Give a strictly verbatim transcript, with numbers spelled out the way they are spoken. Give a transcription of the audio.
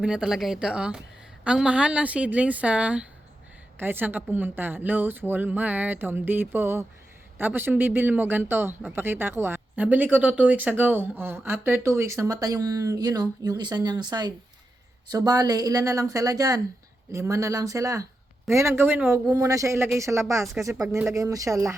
Na talaga ito, oh. Ang mahal ng seedling sa kahit saan ka pumunta. Lowe's, Walmart, Home Depot. Tapos yung bibili mo ganto, mapakita ko ah. Nabili ko to two weeks ago. Oh, after two weeks, namatay yung, you know, yung isa niyang side. So, bale, ilan na lang sila dyan? Lima na lang sila. Ngayon, ang gawin mo, huwag mo muna siya ilagay sa labas kasi pag nilagay mo siya, lahat.